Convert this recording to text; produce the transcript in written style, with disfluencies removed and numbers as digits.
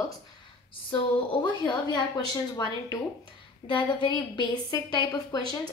So over here we have questions 1 and 2. They are the very basic type of questions.